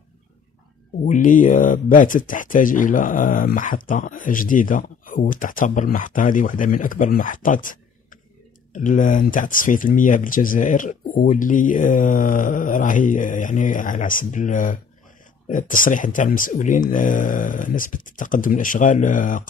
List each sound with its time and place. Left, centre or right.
1.0 s speech: left